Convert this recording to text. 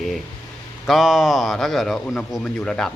ก็ถ้าเกิดว่าอุณหภูมิมันอยู่ระดับ